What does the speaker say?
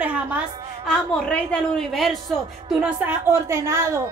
Jamás, amo, Rey del universo, tú nos has ordenado.